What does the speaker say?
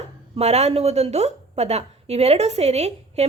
ಮರ ಅನ್ನುವುದೊಂದು ಪದ. ಇವೆರಡೂ ಸೇರಿ.